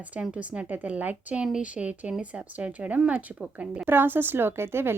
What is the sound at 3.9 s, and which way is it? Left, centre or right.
Speech, right.